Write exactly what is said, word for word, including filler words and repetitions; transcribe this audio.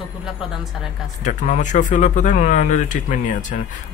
শফিউল্লাহ প্রধান স্যারের কাছে। ডক্টর মোহাম্মদ শফিউল্লাহ প্রধান, ওনার আন্ডারে ট্রিটমেন্ট নিয়েছেন।